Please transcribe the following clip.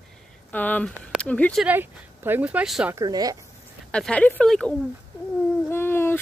I'm here today playing with my soccer net. I've had it for like almost